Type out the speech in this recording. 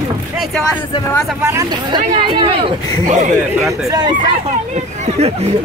Ey, chaval, se me va separando. No, espérate.